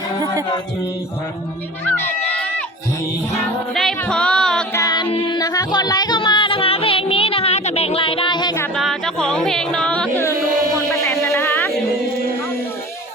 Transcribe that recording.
ได้พอกันนะคะ กดไลค์เข้ามานะคะ เพลงนี้นะคะ จะแบ่งรายได้ให้กับเจ้าของเพลงเนาะก็คือลุงพลป้าแตนนะคะ